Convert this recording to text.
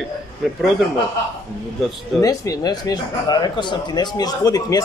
Ne prodrmo. Ne smiješ, pa rekao sam ti, ne smiješ budit.